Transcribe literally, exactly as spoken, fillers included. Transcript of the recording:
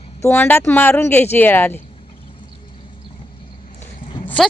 तोंडात मारून घ्यायची येळ आली. जा.